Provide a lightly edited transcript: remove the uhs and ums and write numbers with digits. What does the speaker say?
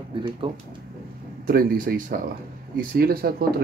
Directo 36 ava. Y si yo le saco